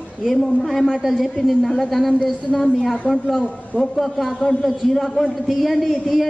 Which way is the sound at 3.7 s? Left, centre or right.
Centre.